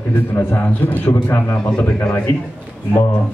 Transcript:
केन्द्रित हुन चाहन्छु। शुभकामना मन्तव्यका लागि म।